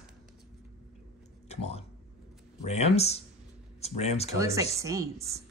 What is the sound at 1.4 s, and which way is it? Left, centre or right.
Speech, centre.